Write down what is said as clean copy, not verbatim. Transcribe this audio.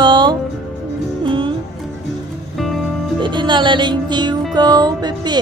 Go? Daddy not letting you go, baby.